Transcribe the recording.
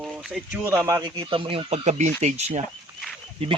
Sa itsura, makikita mo yung pagka-vintage niya. Ibig